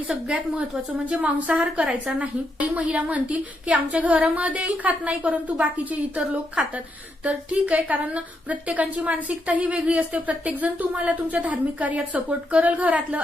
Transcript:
सगळ्यात महत्वाचं म्हणजे मांसाहार करायचा नाही. काही महिला म्हणतील की आमच्या घरामध्ये खात नाही, परंतु बाकीचे इतर लोक खातात, तर ठीक आहे, कारण प्रत्येकाची मानसिकता ही वेगळी असते. प्रत्येक जण तुम्हाला तुमच्या धार्मिक कार्यात सपोर्ट करेल घरातलं.